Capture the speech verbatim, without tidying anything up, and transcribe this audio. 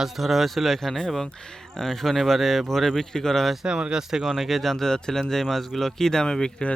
মাছ ধরা হয়েছিল এখানে এবং শনিবারে ভোরে বিক্রি করা হয়েছে। আমার কাছ থেকে অনেকে জানতে চাচ্ছিলেন যে এই মাছগুলো কী দামে বিক্রি হয়েছে।